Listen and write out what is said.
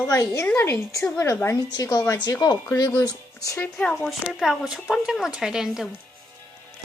제가 옛날에 유튜브를 많이 찍어가지고 그리고 실패하고 실패하고 첫 번째 건 잘 되는데.